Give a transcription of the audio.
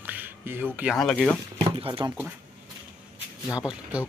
ये हुक यहाँ लगेगा, दिखा देता हूँ आपको मैं, यहाँ पर लगता है।